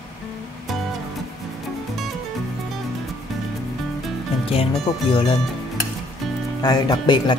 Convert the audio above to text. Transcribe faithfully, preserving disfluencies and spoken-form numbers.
Mình chan nước cốt dừa lên. À, đặc biệt là.